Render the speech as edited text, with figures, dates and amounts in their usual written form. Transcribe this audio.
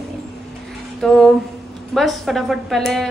तो बस फटाफट पहले।